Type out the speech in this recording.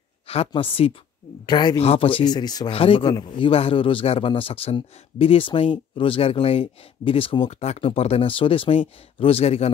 हातमा SIP driving भएपछि यसरी शुभारम्भ हरेक गर्नुभयो। युवाहरू रोजगार बन्न सक्छन्। विदेशमै रोजगारको लागि विदेशको मुख ताक्नु पर्दैन, स्वदेशमै रोजगारी गर्न।